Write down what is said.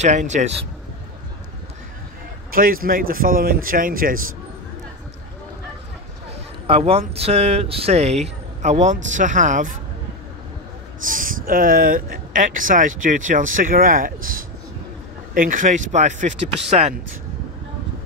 Changes. Please make the following changes. I want to have excise duty on cigarettes increased by 50%.